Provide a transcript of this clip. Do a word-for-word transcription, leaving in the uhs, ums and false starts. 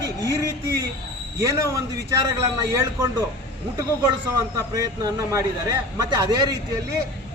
ಈ ರೀತಿ ಏನೋ ಒಂದು ವಿಚಾರಗಳನ್ನು ಹೇಳ್ಕೊಂಡು ಮುಟುಕುಗೊಳಿಸುವಂಥ ಪ್ರಯತ್ನವನ್ನು ಮಾಡಿದ್ದಾರೆ. ಮತ್ತು ಅದೇ ರೀತಿಯಲ್ಲಿ.